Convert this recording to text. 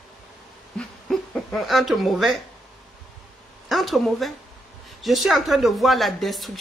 Entre mauvais. Entre mauvais. Je suis en train de voir la destruction.